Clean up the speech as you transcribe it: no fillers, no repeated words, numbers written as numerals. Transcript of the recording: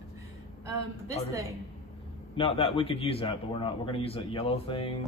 This thing. No, that we could use that, but we're not. We're going to use that yellow thing.